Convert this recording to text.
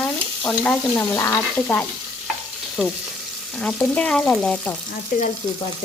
ആണ് ഉണ്ടാക്കുന്നത് നമ്മൾ ആട്ടുകാൽ സൂപ്പ്. ആട്ടിന്റെ കാലല്ല കേട്ടോ, ആട്ടുകാൽ സൂപ്പ്.